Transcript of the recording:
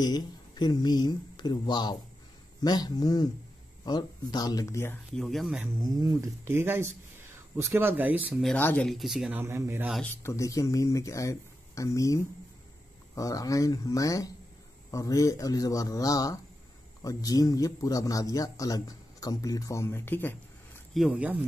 फिर मीम, फिर वाव, महमू और दाल लिख दिया, ये हो गया महमूद। ठीक है गाइस। उसके बाद गाइस मेराज अली, किसी का नाम है मेराज, तो देखिए मीम में क्या है, मीम और आइन मैं और रे अली ज़बर रा और जीम, ये पूरा बना दिया अलग कंप्लीट फॉर्म में। ठीक है, ये हो गया।